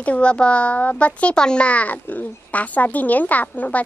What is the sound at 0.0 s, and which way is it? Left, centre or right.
A child's voice, left.